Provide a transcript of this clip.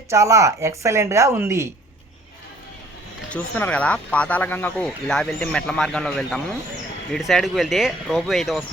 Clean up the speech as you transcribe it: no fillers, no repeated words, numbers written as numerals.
చాలా ఎక్సలెంట్గా ఉంది. చూస్తున్నారు కదా, పాతాళగంగకు ఇలా వెళ్తే మెట్ల మార్గంలో వెళ్తాము. ఇటు సైడ్కి వెళ్తే రోపు అయితే వస్తుంది.